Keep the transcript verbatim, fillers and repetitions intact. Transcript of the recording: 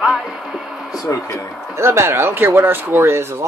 It's okay. It doesn't matter. I don't care what our score is. As long